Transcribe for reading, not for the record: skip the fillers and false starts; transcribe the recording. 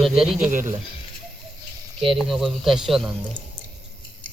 જરી ગયો એટલે કેરીનો કોઈ વિકાસ થયો ને અંદર.